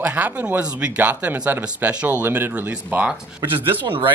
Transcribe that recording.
What happened was we got them inside of a special limited release box, which is this one right